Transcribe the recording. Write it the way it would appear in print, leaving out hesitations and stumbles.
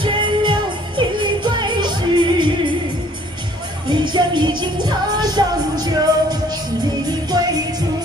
血流一归时，理想已经踏上就是你归途。